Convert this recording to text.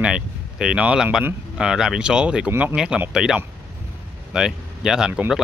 Này thì nó lăn bánh ra biển số thì cũng ngót nghét là 1 tỷ đồng. Đấy, giá thành cũng rất là.